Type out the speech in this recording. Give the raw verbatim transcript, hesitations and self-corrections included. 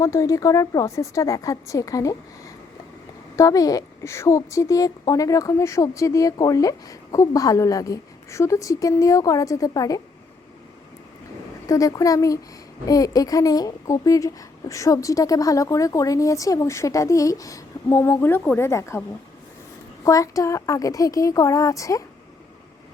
তৈরি করার প্রসেসটা দেখাচ্ছে এখানে। তবে সবজি দিয়ে, অনেক রকমের সবজি দিয়ে করলে খুব ভালো লাগে, শুধু চিকেন দিয়েও করা যেতে পারে। তো দেখুন, আমি এখানে কপির সবজিটাকে ভালো করে করে নিয়েছি এবং সেটা দিয়েই মোমোগুলো করে দেখাবো। কয়েকটা আগে থেকেই করা আছে।